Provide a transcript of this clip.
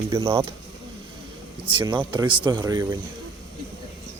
Комбінат. Ціна 300 гривень.